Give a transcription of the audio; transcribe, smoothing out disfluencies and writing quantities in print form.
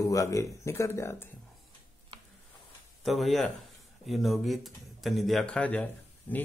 वो आगे निकल जात है। तो भैया, ये नवगीत तनी देखा जाए।